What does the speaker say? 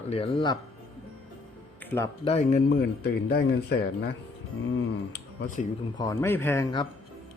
เหรียญหลับ หลับได้เงินหมื่นตื่นได้เงินแสนนะ วัดศรีอุทุมพรไม่แพงครับ